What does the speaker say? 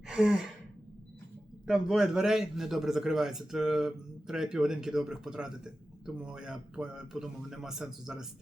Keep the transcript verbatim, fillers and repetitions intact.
Там двоє дверей недобре закриваються, то треба півгодинки добрих потратити. Тому я по- подумав, нема сенсу зараз.